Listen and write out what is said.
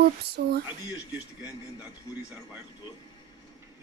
Pessoa. Há dias que este gangue anda a aterrorizar o bairro todo.